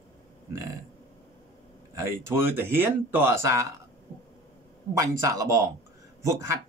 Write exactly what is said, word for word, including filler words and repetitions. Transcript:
ណា ហើយធ្វើទាហានតអាសាបាញ់សាកល្បង វឹកហាត់។